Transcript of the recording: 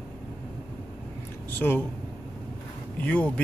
So you will be.